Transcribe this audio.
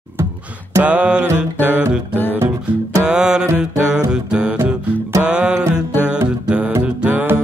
Ba-da-da-da-da-da-dum, ba-da-da-da-da-da-dum, ba-da-da-da-da-da-da.